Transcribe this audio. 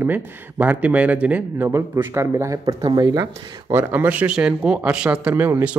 में भारतीय महिला जिन्हें नोबेल पुरस्कार मिला है, प्रथम महिला। और अमर्त्य सेन को अर्थशास्त्र में 1900।